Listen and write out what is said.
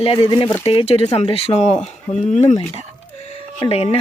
അല്ലാതെ ഇതിന് പ്രത്യേകിച്ചൊരു സംരക്ഷണമോ ഒന്നും വേണ്ട. ഉണ്ടോ? എന്നാ.